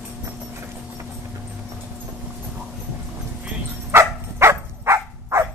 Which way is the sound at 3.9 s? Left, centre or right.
Right.